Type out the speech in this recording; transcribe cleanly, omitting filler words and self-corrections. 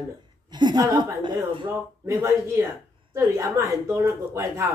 啊，老板跟我说没关系啊，这里阿嬷很多那个外套。